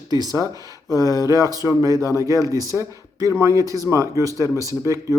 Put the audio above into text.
Çıktıysa, reaksiyon meydana geldiyse bir manyetizma göstermesini bekliyoruz.